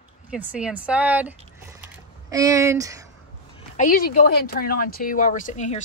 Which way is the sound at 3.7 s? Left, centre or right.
Left.